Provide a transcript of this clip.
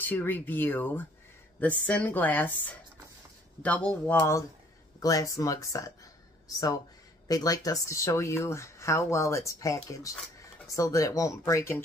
To review the Synglass double-walled glass mug set. So they'd like us to show you how well it's packaged so that it won't break in.